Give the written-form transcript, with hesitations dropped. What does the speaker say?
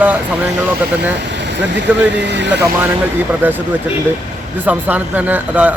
സമയങ്ങളിലൊക്കെ തന്നെ ശ്രദ്ധിക്കുന്ന രീതിയിലുള്ള കമാനങ്ങൾ ഈ പ്രദേശത്ത് വെച്ചിട്ടുണ്ട്. ഇത് സംസ്ഥാനത്ത് തന്നെ.